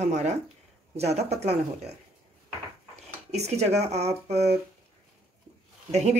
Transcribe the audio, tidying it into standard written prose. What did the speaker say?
हमारा ज़्यादा पतला ना हो जाए। इसकी जगह आप दही भी।